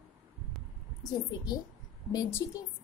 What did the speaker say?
जैसे कि magic is.